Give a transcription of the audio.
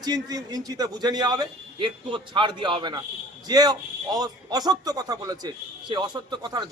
ইঞ্চিতে বুঝে নেওয়া হবে, একটুও ছাড় দেওয়া হবে না। যে অসত্য কথা বলেছে সেই অসত্য কথার।